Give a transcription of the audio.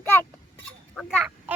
Cut.